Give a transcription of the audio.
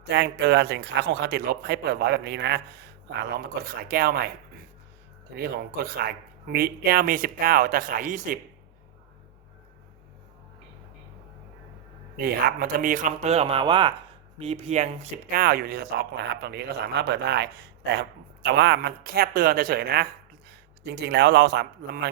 แจ้งเตือนสินค้าคงคลังติดลบให้เปิดไว้แบบนี้นะ ลองมากดขายแก้วใหม่ ทีนี้ผมกดขายมีแก้วมี 19แต่ขาย 20 นี่ครับ มันจะมีคำเตือนออกมาว่ามีเพียง 19 อยู่ในสต็อกนะครับ ตรงนี้ก็สามารถเปิดได้ แต่ว่ามันแค่เตือนเฉยๆนะ จริงๆแล้วเราสามมัน